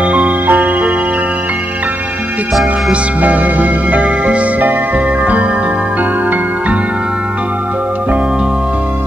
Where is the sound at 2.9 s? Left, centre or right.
Right.